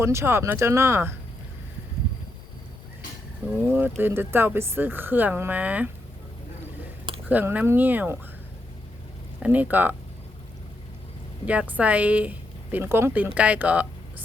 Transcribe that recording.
คนชอบเนาะเจ้าเนาะ โอ้ ตื่นแต่เจ๊าไปซื้อเครื่องมา เครื่องน้ำเงี้ยว อันนี้ก็อยากใส่ตี๋นกงตี๋นไก่ก็